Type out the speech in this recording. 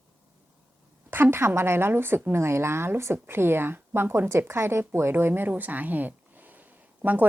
ท่านทำอะไรแล้วรู้สึกเหนื่อยล้า รู้สึกเพลีย บางคนเจ็บไข้ได้ป่วยโดยไม่รู้สาเหตุ บางคน